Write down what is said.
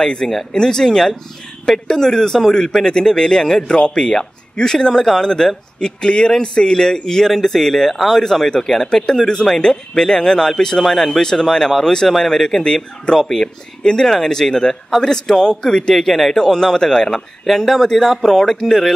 Pricing എന്ന് വെച്ച് കഴിഞ്ഞാൽ പെട്ടെന്നൊരു ദിവസം ഒരു ഉൽപ്പന്നത്തിന്റെ വില അങ്ങ് ഡ്രോപ്പ് ചെയ്യുക. യൂഷ്വലി നമ്മൾ കാണുന്നത് ഈ clearance sale, year end sale ആ ഒരു സമയത്തൊക്കെയാണ്. പെട്ടെന്നൊരു ദിവസം അതിന്റെ വില അങ്ങ് 40%, 50%, 60% വരെയൊക്കെ എന്ത് ചെയ്യും, ഡ്രോപ്പ് ചെയ്യും. എന്തിനാണ് അങ്ങനെ ചെയ്യുന്നത്? അവർ സ്റ്റോക്ക് വിറ്റഴിക്കാനായിട്ട് ഒന്നാമത്തെ കാരണം. രണ്ടാമത്തേത് ആ പ്രോഡക്റ്റിന്റെ